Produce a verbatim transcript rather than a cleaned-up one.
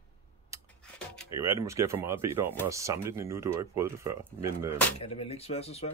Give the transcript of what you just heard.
Det kan være, at det måske er for meget bedt om at samle den endnu. Du har ikke prøvet det før. Men, øh, Kan det vel ikke være så svært?